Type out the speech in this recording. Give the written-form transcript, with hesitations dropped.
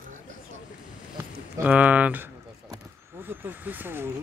And